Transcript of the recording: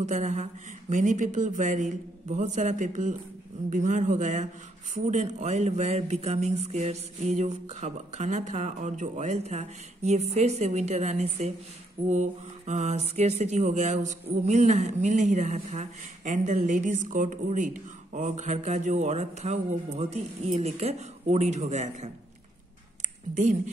होता रहा। Many people were ill, बहुत सारा पीपल बीमार हो गया। Food and oil were becoming scarce, ये जो खाना था और जो ऑयल था ये फिर से विंटर आने से वो स्केर्सिटी हो गया, वो मिल नहीं रहा था। And the ladies got worried, और घर का जो औरत था वो बहुत ही ये लेकर वरीड हो गया था। Then